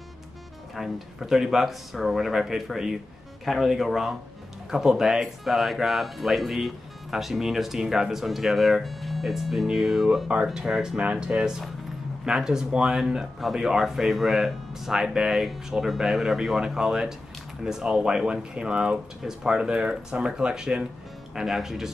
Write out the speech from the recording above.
And for 30 bucks or whatever I paid for it, you can't really go wrong. A couple of bags that I grabbed lately. Actually, me and Justine grabbed this one together. It's the new Arc'teryx Mantis. Mantis 1, probably our favorite side bag, shoulder bag, whatever you want to call it. And this all white one came out as part of their summer collection and actually just